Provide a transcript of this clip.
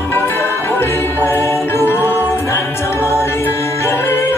Ulimwengu natamani.